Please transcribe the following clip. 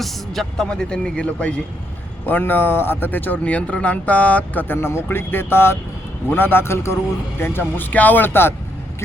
जगतामध्ये त्यांनी गेलं पाहिजे. पण आता त्याच्यावर नियंत्रण आणतात का त्यांना मोकळीक देतात, गुन्हा दाखल करून त्यांच्या मुसक्या आवळतात.